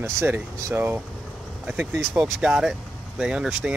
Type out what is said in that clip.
The city. So I think these folks got it. They understand.